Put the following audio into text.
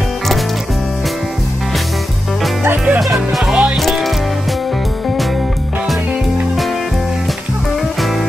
かわいい。